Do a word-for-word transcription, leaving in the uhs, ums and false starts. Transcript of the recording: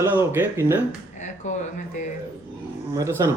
അതൊക്കെ പിന്നെ ഏ, കോ- മറ്റേ മറ്റേ സാധനം.